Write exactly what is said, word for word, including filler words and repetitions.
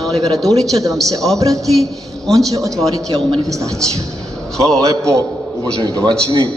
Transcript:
Olivera Dulića da vam se obrati. On će otvoriti ovu manifestaciju. Hvala lepo, uvaženi domaćini.